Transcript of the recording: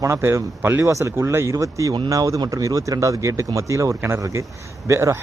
போனால் பள்ளிவாசலுக்குள்ளே 21வது மற்றும் 22வது கேட்டுக்கு மத்தியில் ஒரு கிணறு இருக்குது. பேர்.